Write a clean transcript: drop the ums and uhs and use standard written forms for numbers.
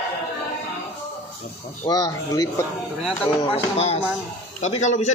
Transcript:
Wah, gelipet. Ternyata lepas, teman-teman. Tapi kalau bisa.